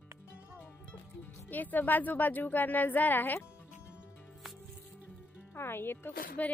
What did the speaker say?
ये सब आजू बाजू का नजारा है। हाँ, ये तो कुछ बड़े।